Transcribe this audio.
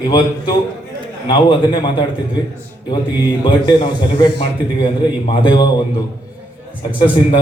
ಇವತ್ತು ನಾವು ಅದನ್ನೇ ಮಾತಾಡ್ತಿದ್ವಿ. ಇವತ್ತು ಈ ಬರ್ತ್ಡೇ ನಾವು ಸೆಲೆಬ್ರೇಟ್ ಮಾಡ್ತಿದ್ದೀವಿ ಅಂದರೆ ಈ ಮಾದೇವ ಒಂದು ಸಕ್ಸಸ್ಸಿಂದ.